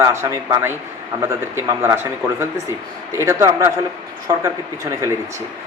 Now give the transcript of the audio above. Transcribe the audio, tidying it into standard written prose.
আসামি বানাই, আমরা তাদেরকে মামলার আসামি করে ফেলতেছি। তো এটা তো আমরা আসলে সরকারকে পিছনে ফেলে দিচ্ছি।